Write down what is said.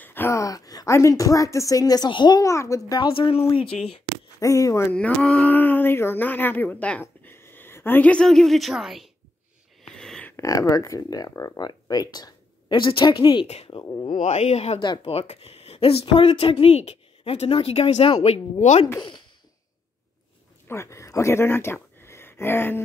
I've been practicing this a whole lot with Bowser and Luigi. They are not happy with that. I guess I'll give it a try. Abracadabra. Wait. There's a technique. Why you have that book? This is part of the technique. I have to knock you guys out. Wait, what? Okay, they're knocked out. And